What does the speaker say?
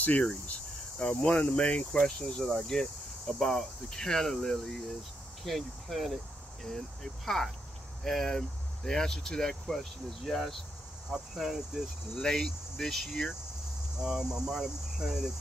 Series. One of the main questions that I get about the Canna Lily is, can you plant it in a pot? And the answer to that question is yes. I planted this late this year. I might have planted it.